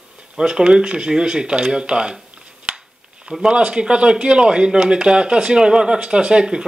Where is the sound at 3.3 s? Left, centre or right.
Centre.